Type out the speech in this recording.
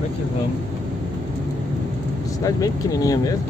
Como é que vamos? Cidade bem pequenininha mesmo.